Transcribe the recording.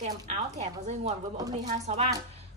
Kèm áo thẻ và dây nguồn với mẫu âm ly 263.